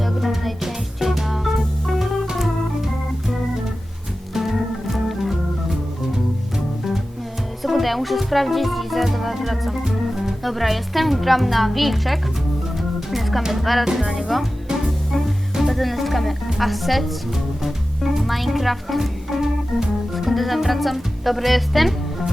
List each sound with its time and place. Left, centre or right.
0.0 s music: centre
2.2 s organ: centre
4.4 s organ: centre
7.6 s speech: centre
12.7 s music: centre
13.5 s speech: centre
13.8 s speech: centre
14.7 s music: centre
15.7 s speech: centre
17.3 s music: centre
18.9 s speech: centre
19.7 s organ: centre
20.3 s speech: centre